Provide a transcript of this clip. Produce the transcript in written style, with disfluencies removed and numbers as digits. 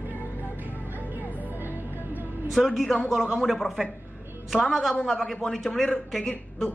Seulgi kamu kalau kamu udah perfect. Selama kamu nggak pakai poni cemlir kayak gitu.